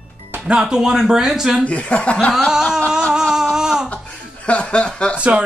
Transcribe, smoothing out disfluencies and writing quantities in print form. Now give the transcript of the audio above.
Not the one in Branson. Yeah. Sorry.